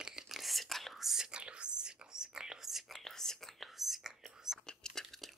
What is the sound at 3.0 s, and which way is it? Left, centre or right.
Whispering, centre.